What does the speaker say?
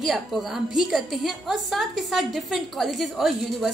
Programme भी करते हैं और साथ के साथ डिफरेंट कॉलेजेस और यूनिवर्सिटी।